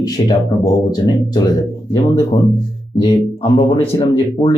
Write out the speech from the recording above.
সেটা আপনার বহুবচনে চলে যাবে। যেমন দেখুন যে আমরা বলেছিলাম যে।